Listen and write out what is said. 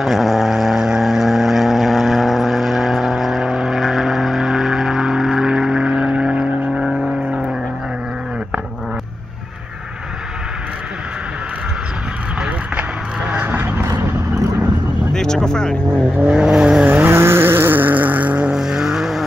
Nézd csak a felni!